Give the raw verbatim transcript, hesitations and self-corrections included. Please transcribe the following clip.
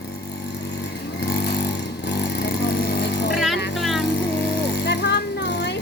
ร้านกลางภู กระท่อมน้อย